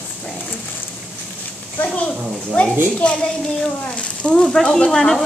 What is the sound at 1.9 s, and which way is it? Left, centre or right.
Speech, left.